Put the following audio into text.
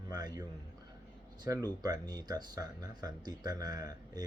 Jarūpanītassa na santi tāṇā,